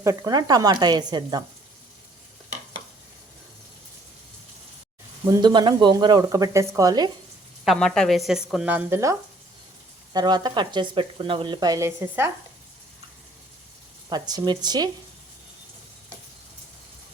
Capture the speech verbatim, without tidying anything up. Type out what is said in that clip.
పెట్టుకున్న టమాటా వేసేద్దాం. ముందు మనం గోంగూర ఉడకబెట్టేసుకోవాలి. టమాటా వేసేసుకున్న అందులో తర్వాత కట్ చేసి పెట్టుకున్న ఉల్లిపాయలు వేసేసా, పచ్చిమిర్చి.